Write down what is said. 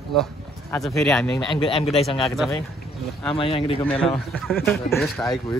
ल आज फेरि हामी एमके दाईसँग आएको छौँ है। आमा याङ्रीको मेलामा। Next hike.